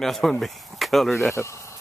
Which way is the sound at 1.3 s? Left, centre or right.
Left.